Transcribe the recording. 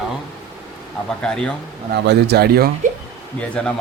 આવો આપા કાર્યો અને આ બાજુ જાડીઓ બે જણા.